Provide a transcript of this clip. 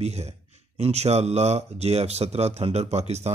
भी है। इंशाअल्लाह JF-17 thunder Pakistan.